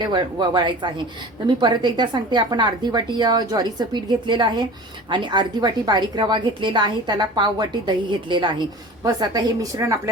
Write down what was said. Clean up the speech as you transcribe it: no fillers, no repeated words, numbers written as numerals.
वळायचं आहे. तर मी परत एकदा सांगते, आपण अर्धी वाटी ज्वारीचं पीठ घेतलेलं आहे आणि अर्धी वाटी बारीक रवा घेतलेला आहे, त्याला पाव वाटी दही घेतलेलं आहे. बस, आता हे मिश्रण आपल्याला.